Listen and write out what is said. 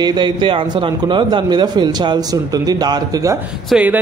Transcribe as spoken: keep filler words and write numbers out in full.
ఏదైతే ఆన్సర్ అనుకున్నారో దాని మీద ఫిల్ చేయాల్సి ఉంటుంది డార్క్గా. సో ఏదైతే.